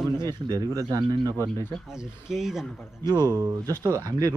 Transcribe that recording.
यसो धेरै कुरा जान्नै नपर्ने रहेछ। हजुर, केही जान्नु पर्दैन। यो जस्तो हामीले।